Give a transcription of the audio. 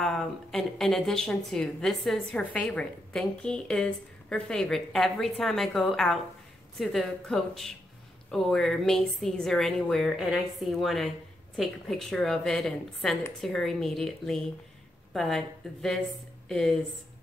And in addition to, this is her favorite. Dinky is her favorite. Every time I go out to the Coach or Macy's or anywhere and I see one, I take a picture of it and send it to her immediately. But this is